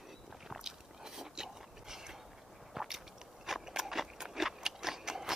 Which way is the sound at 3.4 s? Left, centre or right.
Centre.